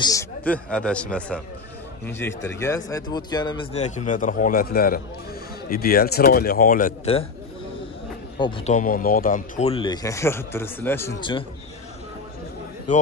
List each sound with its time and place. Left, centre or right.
0.0 s speech: centre
8.4 s speech: centre